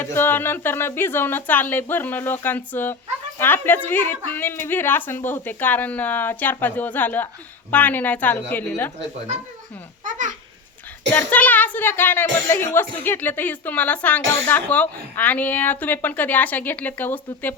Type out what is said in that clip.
तर नंतर न भिजवणं चाललंय, भरणं लोकांचं. आपल्याच विहिरीत निम्मी विहीर असन बहुतेक, कारण 4-5 दिवस झालं पाणी नाही चालू केलेलं. आहे पाणी. तर चला, असू द्या, काय नाही म्हणलं, ही वस्तू घेतली तर हीच तुम्हाला सांगाव, दाखवाव. आणि तुम्ही पण कधी अशा घेतलेत का वस्तू ते?